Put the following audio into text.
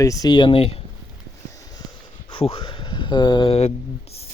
Сіяний. Фух.